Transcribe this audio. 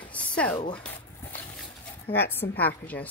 So, I got some packages.